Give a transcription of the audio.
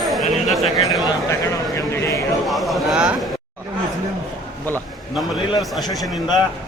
ಬೋಲ. ನಮ್ಮ ರೀಲರ್ಸ್ ಅಸೋಸಿಯೇಷನಿಂದ.